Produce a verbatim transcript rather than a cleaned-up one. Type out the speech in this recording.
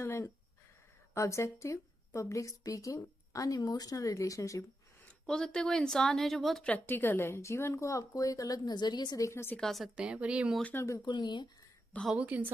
And objective, public speaking, unemotional relationship. हो सकता है कोई इंसान है जो बहुत प्रैक्टिकल है, जीवन को आपको एक अलग नज़रिए से देखना सिखा सकते हैं, पर ये इमोशनल बिल्कुल नहीं है, भावुक इंसान।